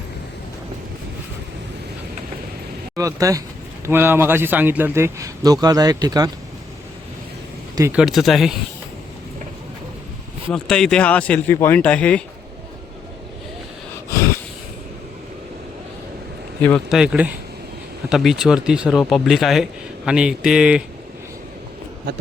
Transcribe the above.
बघताय, तुम्हाला मगाशी सांगितलं ते धोकादायक ठिकाण ते इकडचंच आहे. बघताय, इथे हा सेल्फी पॉईंट आहे. हे बघताय, इकडे आता बीचवरती सर्व पब्लिक आहे आणि ते. आता.